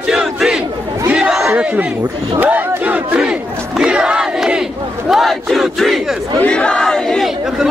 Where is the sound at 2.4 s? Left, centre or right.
Centre.